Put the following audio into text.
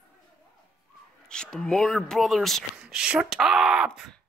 Super Mario Brothers, shut up!